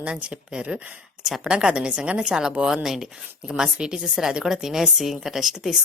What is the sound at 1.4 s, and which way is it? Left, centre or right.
Speech, right.